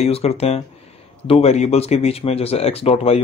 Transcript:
Use करते हैं। दो वेरिएबल्स के बीच में, जैसे x dot Y.